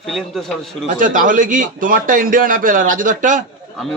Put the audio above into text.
Film তো সব শুরু। আচ্ছা, তাহলে কি তোমারটা ইন্ডিয়ান আপেল আর রাজুদারটা? আমি।